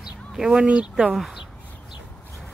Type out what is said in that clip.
Qué bonito.